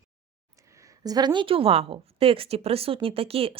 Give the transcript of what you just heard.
Зверніть увагу, в тексті присутні такі